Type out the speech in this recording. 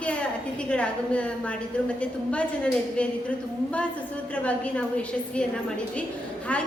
ಅತಿಥಿಗಳ ಆಗಮನ ಮಾಡಿದ್ರು ಮತ್ತು ತುಂಬ ಜನ ನೆರವೇರಿದ್ರು. ತುಂಬ ಸುಸೂತ್ರವಾಗಿ ನಾವು ಯಶಸ್ವಿಯನ್ನು ಮಾಡಿದ್ವಿ. ಹಾಗೆ.